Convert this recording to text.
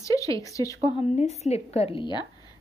एक स्टिच को हमने स्लिप कर लिया।